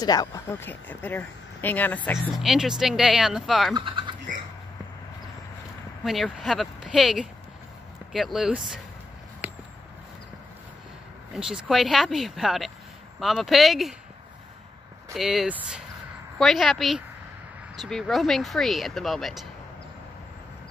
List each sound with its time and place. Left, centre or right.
0.0 s speech: centre
3.7 s a sound: right
6.0 s speech: centre
11.3 s speech: centre
15.1 s speech: centre